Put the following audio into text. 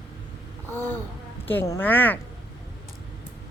อ เก่งมาก